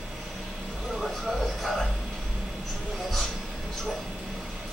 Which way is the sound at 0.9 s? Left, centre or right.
Centre.